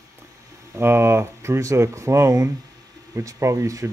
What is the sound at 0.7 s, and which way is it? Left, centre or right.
Speech, right.